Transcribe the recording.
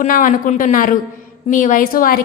అనుకుంటున్నారు. మీ వయసు వారికి.